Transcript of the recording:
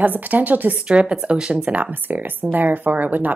It has the potential to strip its oceans and atmospheres, and therefore it would not